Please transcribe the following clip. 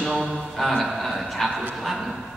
Catholic Latin.